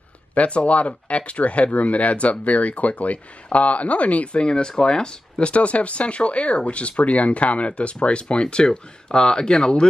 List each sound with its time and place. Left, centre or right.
0.3 s speech: left
4.3 s speech: left